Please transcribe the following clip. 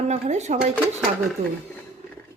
রান্নাঘরে সবাইকে স্বাগত।